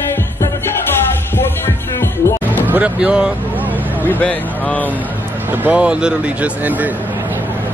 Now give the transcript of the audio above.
7, 6, 5, 4, 3, 2, 1. What up, y'all? We back. The ball literally just ended.